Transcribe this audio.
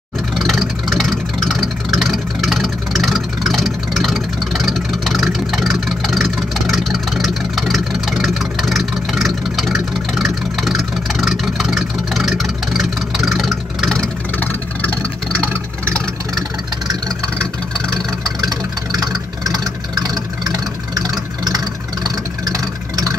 (no speech)